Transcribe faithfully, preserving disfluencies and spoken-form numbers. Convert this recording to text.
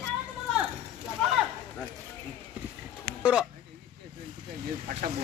ఎవరో.